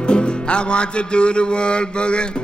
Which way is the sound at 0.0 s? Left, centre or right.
Left.